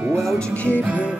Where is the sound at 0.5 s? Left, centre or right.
Left.